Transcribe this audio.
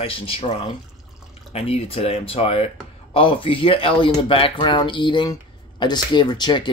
Nice and strong. I need it today. I'm tired. Oh, if you hear Ellie in the background eating, I just gave her chicken.